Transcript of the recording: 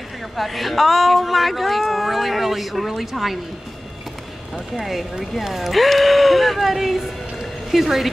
For your puppy. Oh my gosh. Really, really, really, really tiny. Okay, here we go. Come here, buddies. He's ready.